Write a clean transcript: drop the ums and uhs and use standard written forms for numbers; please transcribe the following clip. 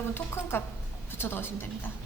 토큰 값 붙여 넣으시면 됩니다.